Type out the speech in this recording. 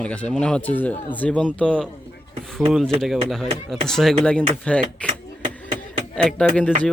আমার কাছে মনে হচ্ছে যে জীবন্ত ফুল যেটাকে বলা হয়, অথচ এগুলা কিন্তু ফেক, একটাও কিন্তু।